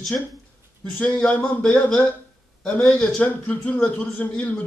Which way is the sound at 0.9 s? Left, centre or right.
Left.